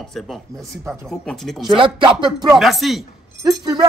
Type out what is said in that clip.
C'est bon. Merci, patron. Faut continuer comme ça. Je l'ai tapé propre. Merci. Il fumait.